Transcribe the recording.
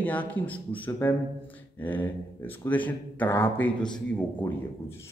Nějakým způsobem skutečně trápí to svý okolí. Jako.